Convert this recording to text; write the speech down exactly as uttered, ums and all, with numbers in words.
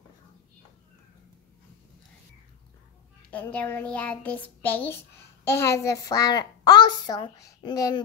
And then when you have this base, it has a flower also. And then